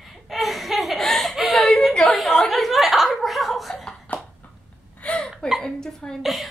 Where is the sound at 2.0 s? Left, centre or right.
Centre.